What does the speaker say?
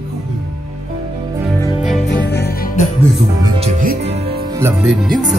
Đặt người dùng lên trên hết, làm nên những sản.